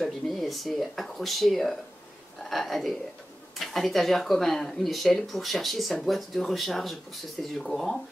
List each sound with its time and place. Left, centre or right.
0.0 s speech: centre